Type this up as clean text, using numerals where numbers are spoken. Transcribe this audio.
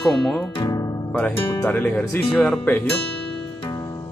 Cómodo para ejecutar el ejercicio de arpegio.